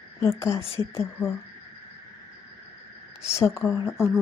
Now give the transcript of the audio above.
ପ୍ରକାଶିତ ହୁଅ। ସକଳ।